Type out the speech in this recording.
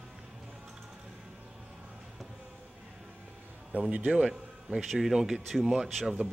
Now when you do it, make sure you don't get too much of the